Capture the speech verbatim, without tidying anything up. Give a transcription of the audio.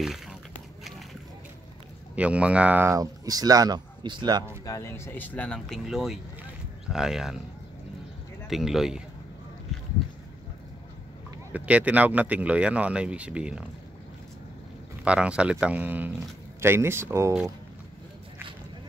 Yung mga isla, no? Isla. Oh, galing sa isla ng Tingloy. Ayan. Tingloy. Ba't kaya tinawag na Tingloy? Ano, ano ibig sabihin, no? Parang salitang Chinese o